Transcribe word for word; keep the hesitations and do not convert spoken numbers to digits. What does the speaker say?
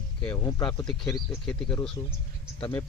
કે હું પ્રાકૃતિક ખેતી કરું છું, તમે.